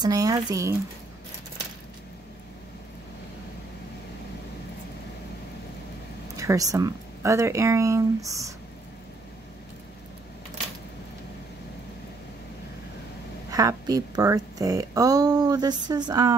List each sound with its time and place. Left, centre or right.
0.0 s speech: centre
6.3 s speech: centre
13.5 s speech: centre